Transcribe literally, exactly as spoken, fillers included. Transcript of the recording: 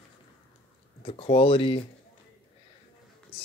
The quality.